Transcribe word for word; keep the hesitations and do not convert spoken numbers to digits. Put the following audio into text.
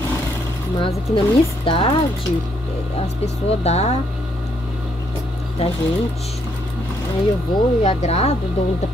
Mas aqui na minha cidade, as pessoas dão pra gente. Aí eu vou e agrado, dou um.